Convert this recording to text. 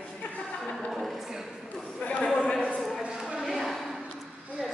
We got 4 minutes. Yeah.